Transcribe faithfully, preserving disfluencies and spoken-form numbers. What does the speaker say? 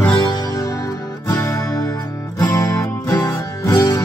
(no speech)